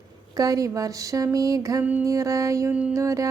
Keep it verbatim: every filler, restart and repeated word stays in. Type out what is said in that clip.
കരിവർഷമേഘം നിറയുന്നൊരാ.